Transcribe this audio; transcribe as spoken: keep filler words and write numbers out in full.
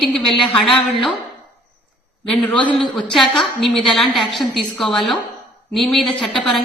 మీటింగ్కి వెళ్లే హడావిడిలో రెండు రోజులు వచ్చాక నీ మీద ఎలాంటి యాక్షన్ తీసుకోవాలో, నీ మీద చట్టపరంగా.